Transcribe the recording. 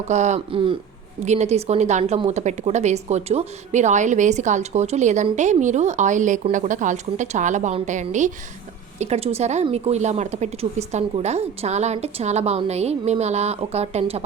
ఒక గిన్నె తీసుకొని దాంట్లో మూత పెట్టి కూడా వేసుకోవచ్చు. మీరు ఆయిల్ వేసి కాల్చుకోవచ్చు, లేదంటే మీరు ఆయిల్ లేకుండా కూడా కాల్చుకుంటే చాలా బాగుంటాయండి. ఇక్కడ చూసారా, మీకు ఇలా మడత పెట్టి చూపిస్తాను కూడా. చాలా అంటే చాలా బాగున్నాయి. మేము అలా ఒక 10 చపాతీలు.